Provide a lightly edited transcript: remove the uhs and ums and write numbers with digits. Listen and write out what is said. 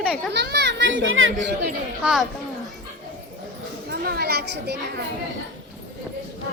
आहे का? मम्मा, मला दे ना अक्षूकडे. हा का? मम्मा, मला अक्षू दे ना.